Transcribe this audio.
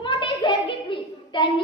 मोठी झेप घेतली. त्यांनी.